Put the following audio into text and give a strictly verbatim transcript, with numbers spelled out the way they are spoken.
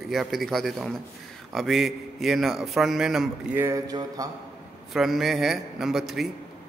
यहाँ पे दिखा देता हूँ मैं। अभी ये न, फ्रंट में नंबर ये जो था फ्रंट में है नंबर थ्री।